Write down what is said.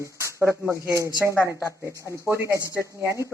परत मग हे शेंगदाणे टाकते आणि पुदिन्याची चटणी आणि.